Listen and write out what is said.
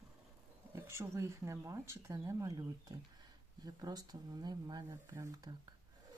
Якщо ви їх не бачите, не малюйте. Я просто вони в мене прям так.